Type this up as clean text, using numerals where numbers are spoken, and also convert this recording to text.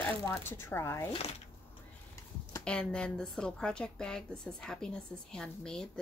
I want to try. And then this little project bag that says Happiness is Handmade.